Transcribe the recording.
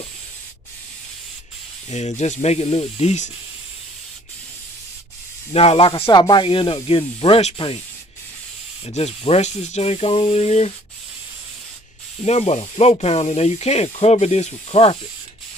And just make it look decent. Now, like I said, I might end up getting brush paint and just brush this jank on in here. Nothing but a floor panel. Now, you can't cover this with carpet.